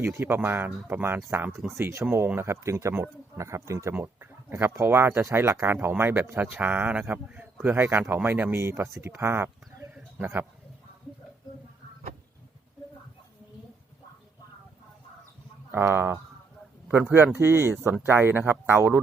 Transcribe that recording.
อยู่ที่ประมาณ 3-4 ชั่วโมงนะครับ จึงจะหมดนะครับ จึงจะหมดนะครับ เพราะว่าจะใช้หลักการเผาไหม้แบบช้าๆนะครับ เพื่อให้การเผาไหม้เนี่ยมีประสิทธิภาพ นะครับ เพื่อนๆที่สนใจนะครับ เตารุ่น